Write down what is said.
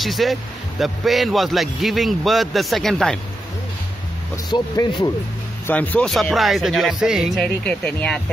She said the pain was like giving birth the second time. It was so painful. So I'm so surprised that you are saying Que tenía.